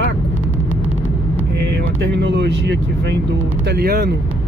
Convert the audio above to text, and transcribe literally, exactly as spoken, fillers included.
É uma terminologia que vem do italiano.